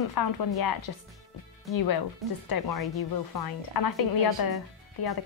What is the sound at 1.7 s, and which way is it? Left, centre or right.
A woman's voice, left.